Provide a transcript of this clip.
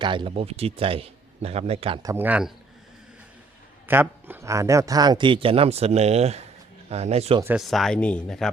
กายระบบจิตใจนะครับในการทำงาน ครับแนวทางที่จะนำเสนอ ในช่วงสายๆนี้นะครับ